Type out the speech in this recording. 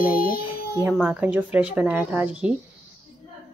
बनाई है। यह माखन जो फ्रेश बनाया था आज घी।